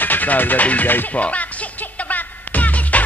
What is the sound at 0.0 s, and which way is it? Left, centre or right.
Speech, left.